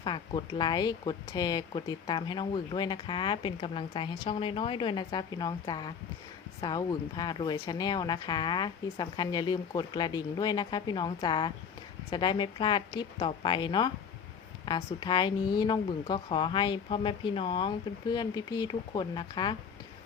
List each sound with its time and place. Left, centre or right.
0.0 s speech: centre